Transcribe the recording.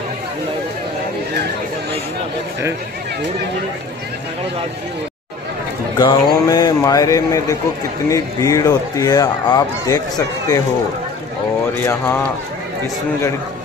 गाँव में मायरे में देखो कितनी भीड़ होती है, आप देख सकते हो। और यहाँ किशनगढ़।